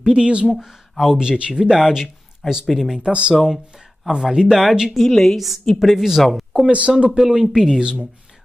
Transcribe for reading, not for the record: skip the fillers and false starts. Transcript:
Empirismo, a objetividade, a experimentação, a validade e leis e previsão. Começando pelo empirismo.